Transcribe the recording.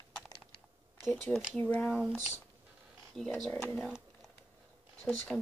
Get to a few rounds. You guys already know. So it's gonna